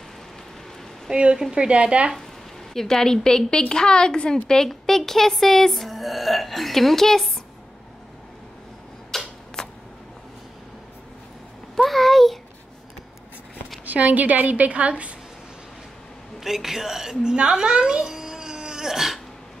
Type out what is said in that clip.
Are you looking for Dada? Give Daddy big, big hugs and big, big kisses. Give him a kiss. Bye. You want to give Daddy big hugs? Big hugs. Not Mommy?